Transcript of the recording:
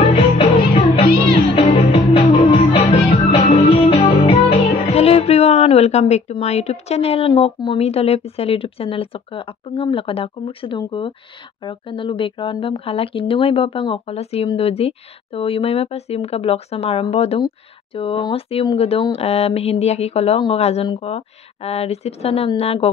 Hello everyone, welcome back to my YouTube channel. Ngok Momi Doley Official YouTube channel sokké appíngém lékoda kumríksudungku. Odokké nolu background bém kala kindungai bopé ngo okolo siyum duji. To yumai mapé siyumké vlog sém arombo dung. To ngo siyum gídung mehendi aki kolo, ngok ajonko reception émna.